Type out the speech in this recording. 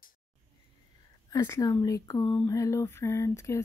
अस्सलाम वालेकुम, hello friends, कैसे।